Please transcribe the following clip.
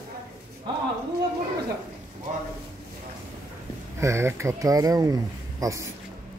É, Catar é um.